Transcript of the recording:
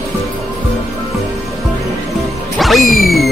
はい。